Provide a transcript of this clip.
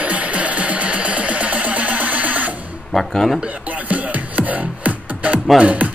Bacana. Mano,